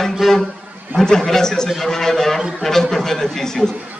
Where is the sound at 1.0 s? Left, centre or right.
Centre.